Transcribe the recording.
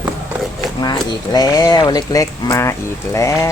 มาอีกแล้วเล็กๆ มาอีกแล้